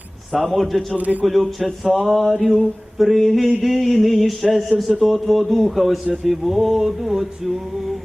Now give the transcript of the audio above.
Сам отже, чоловіколюбче царю, прийди і нині щастям Святого Твого Духа освяти воду оцю.